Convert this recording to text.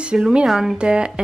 Illuminante.